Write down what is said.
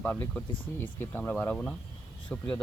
Public করতেছি, script আমরা বাড়াবো না। সুপ্রিয়।